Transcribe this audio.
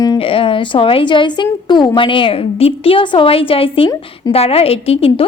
সওয়াই জয় Singh two, মানে দ্বিতীয় সওয়াই জয় সিং দ্বারা এটি কিন্তু